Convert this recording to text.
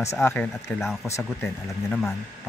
Sa akin at kailangan ko sagutin. Alam niyo naman.